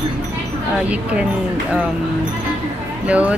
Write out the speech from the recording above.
You can load.